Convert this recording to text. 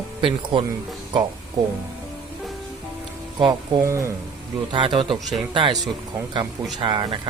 เป็นคนเกาะกง เกาะกงอยู่ทางตะวันตกเฉียงใต้สุดของกัมพูชานะคร